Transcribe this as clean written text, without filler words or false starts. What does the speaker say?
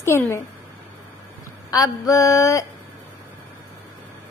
Skin में। अब।